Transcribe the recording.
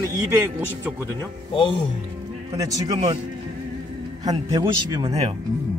250 줬거든요. 어우. 근데 지금은 한 150이면 해요.